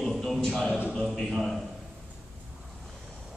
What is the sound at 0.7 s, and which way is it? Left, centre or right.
Speech, centre.